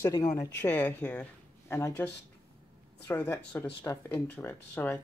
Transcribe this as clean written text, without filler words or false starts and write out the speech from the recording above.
Sitting on a chair here, and I just throw that sort of stuff into it so I